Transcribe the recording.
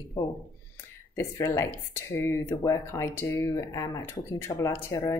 People. This relates to the work I do at Talking Trouble Aotearoa.